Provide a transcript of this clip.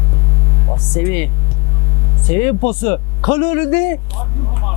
Pas Semih. Semih'in pası. Kale önünde.